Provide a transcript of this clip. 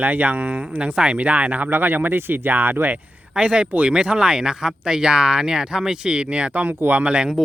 และยังใส่ไม่ได้นะครับ แล้วก็ยังไม่ได้ฉีดยาด้วย ไอ้ใส่ปุ๋ยไม่เท่าไหร่นะครับ แต่ยาเนี่ยถ้าไม่ฉีดเนี่ยต้อมกลัวแมลงบุ